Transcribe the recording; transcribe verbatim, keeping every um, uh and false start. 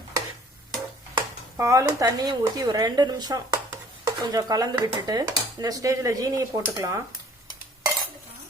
பாலும் தண்ணியும் ஊற்றி ஒரு ரெண்டு நிமிஷம் கொஞ்சம் கலந்து விட்டுட்டு இந்த ஸ்டேஜில் ஜீனியை போட்டுக்கலாம்.